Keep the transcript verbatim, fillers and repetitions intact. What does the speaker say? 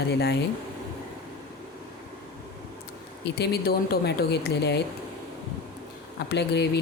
झालेला आहे. इथे मी दोन टोमॅटो घेतलेले आहेत. आपल्या ग्रेव्ही.